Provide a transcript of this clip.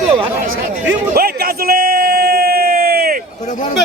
ওই কাজলে।